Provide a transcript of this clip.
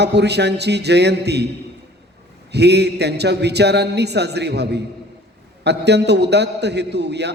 महापुरुषांची जयंती ही त्यांच्या विचारांनी साजरी व्हावी. अत्यंत उदात्त हेतू या.